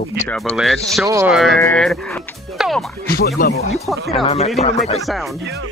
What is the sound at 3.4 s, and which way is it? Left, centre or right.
Speech, left.